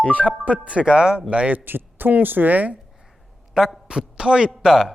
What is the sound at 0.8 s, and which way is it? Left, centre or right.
Speech, right.